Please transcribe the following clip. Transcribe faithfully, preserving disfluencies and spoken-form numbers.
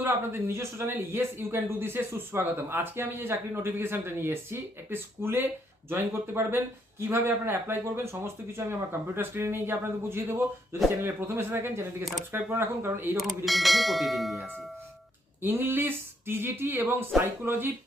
আপনাদের নিজস্ব channel Yes You Can Do দিসে সুস্বাগতম। আজকে আমি যে চাকরির নোটিফিকেশনটা নিয়ে এসেছি, একটি স্কুলে জয়েন করতে পারবেন। কিভাবে আপনারা অ্যাপ্লাই করবেন, সমস্ত কিছু আমি আমার কম্পিউটার স্ক্রিনে নিয়ে গিয়ে আপনাদের বুঝিয়ে দেবো। যদি চ্যানেলে প্রথম এসে থাকেন, চ্যানেলটিকে সাবস্ক্রাইব করে রাখুন, কারণ এইরকম ভিডিও কিন্তু আমি প্রতিদিন নিয়ে আসি। ইংলিশ টিজিটি এবং সাইকোলজি।